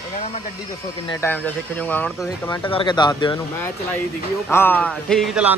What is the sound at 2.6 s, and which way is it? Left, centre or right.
A man's voice, centre.